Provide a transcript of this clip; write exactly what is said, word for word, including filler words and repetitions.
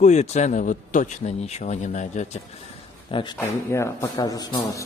Такую цену вы точно ничего не найдете. Так что я покажу снова.